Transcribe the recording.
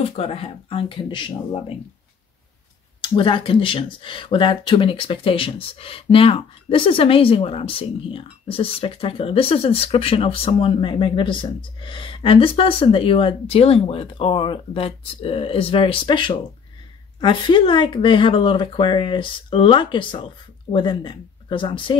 You've got to have unconditional loving, without conditions, without too many expectations. Now, this is amazing what I'm seeing here. This is spectacular. This is a description of someone magnificent. And this person that you are dealing with, or that is very special, I feel like they have a lot of Aquarius like yourself within them, because I'm seeing